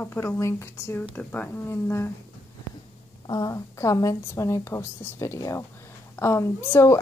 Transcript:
I'll put a link to the button in the comments when I post this video. So